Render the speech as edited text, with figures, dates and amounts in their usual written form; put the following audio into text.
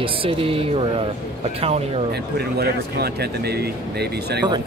A city or a county or... And put in whatever content that may be sending along.